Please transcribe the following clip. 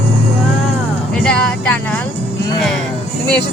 এটা টানাল। তুমি এসে।